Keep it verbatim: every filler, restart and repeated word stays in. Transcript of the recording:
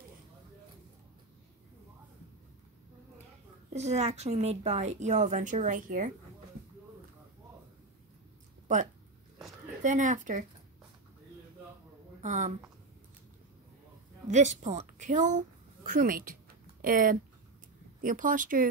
This is actually made by E R Venture right here. But then after, um, this part, kill crewmate. Uh, the imposter.